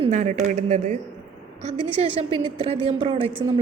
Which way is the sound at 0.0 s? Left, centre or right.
Right.